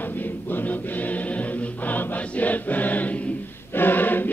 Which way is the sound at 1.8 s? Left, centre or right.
Left.